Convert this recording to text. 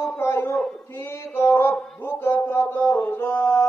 يؤتيك ربك فترضى.